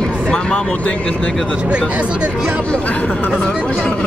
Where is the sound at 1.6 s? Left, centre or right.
Right.